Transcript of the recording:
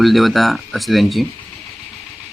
कुलदेवता असते त्यांची.